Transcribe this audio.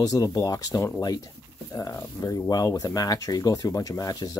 Those little blocks don't light very well with a match, or you go through a bunch of matches.